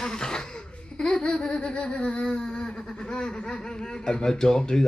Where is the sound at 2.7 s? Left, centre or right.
Centre.